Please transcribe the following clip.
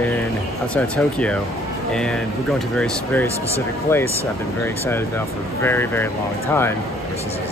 Outside of Tokyo, and we're going to a very, very specific place I've been very excited about for a very, very long time. This is